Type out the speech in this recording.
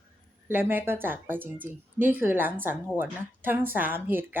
และแม่ก็จากไปจริงๆ นี่คือลางสังหรณ์นะ ทั้งสามเหตุการณ์